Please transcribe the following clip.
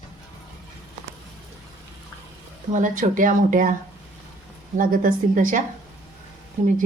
तुम्हाला छोट्या मोठ्या लागत असतील तशा तुम्ही.